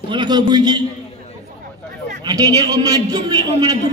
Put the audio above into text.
Wala koy Gouye Gui a teñe o maad jumle o maad.